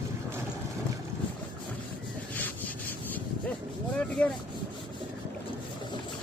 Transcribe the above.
ഇങ്ങോട്ട് കെട്ടിക്കേനെ.